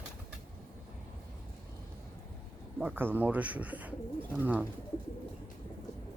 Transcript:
Bakalım uğraşıyoruz. Sen ne yapıyorsun?